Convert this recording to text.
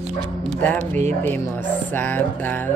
Da vidimo sada.